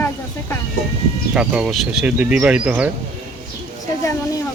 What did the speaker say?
কাজ আছে কাজ। তা তো অবশ্যই। সে যদি বিবাহিত হয়? সে যেমনই হোক।